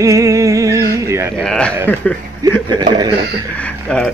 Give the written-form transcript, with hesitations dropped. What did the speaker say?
Ya.